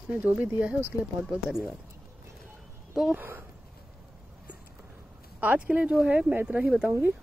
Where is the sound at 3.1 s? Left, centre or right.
Right.